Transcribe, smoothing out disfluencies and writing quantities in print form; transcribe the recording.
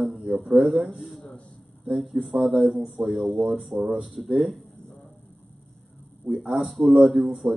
In your presence. Thank you, Father, even for your word for us today. We ask, O Lord, even for